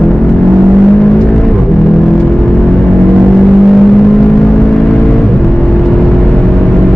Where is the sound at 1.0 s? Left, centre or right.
Centre.